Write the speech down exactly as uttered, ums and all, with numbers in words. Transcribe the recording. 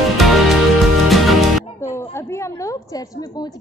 तो अभी हम लोग चर्च में पहुंच।